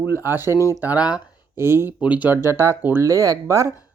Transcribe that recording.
ফুল আসেনি তারা এই পরিচর্যাটা করলে একবার।